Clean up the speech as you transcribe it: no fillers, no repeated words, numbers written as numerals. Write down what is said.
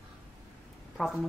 Problem.